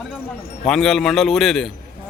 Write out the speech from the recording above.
Pangal mandal. ఊరేది?